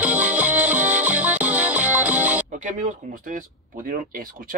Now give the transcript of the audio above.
Ok amigos, como ustedes pudieron escuchar,